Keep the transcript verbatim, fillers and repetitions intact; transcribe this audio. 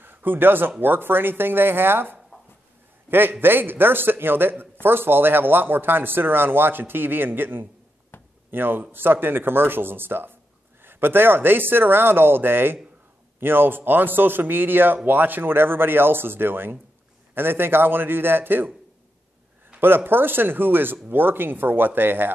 who doesn't work for anything they have, okay, they, they're, you know, they, first of all, they have a lot more time to sit around watching T V and getting, you know, sucked into commercials and stuff. But they are, they sit around all day, you know, on social media, watching what everybody else is doing, and they think, I want to do that too. But a person who is working for what they have,